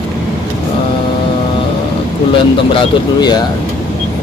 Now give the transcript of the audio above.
Coolant temperatur dulu ya.